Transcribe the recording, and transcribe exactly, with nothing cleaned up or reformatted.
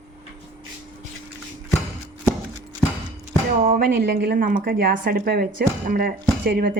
Oven ഇല്ലെങ്കിലും നമുക്ക് gas അടുപ്പേ വെച്ച് നമ്മുടെ ചെരുവത്തിൽ.